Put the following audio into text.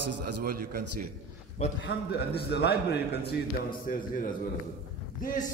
As well, you can see it. But alhamdulillah, and this is the library, you can see it downstairs here as well. This.